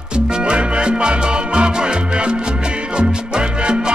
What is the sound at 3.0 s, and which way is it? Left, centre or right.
Salsa music, right.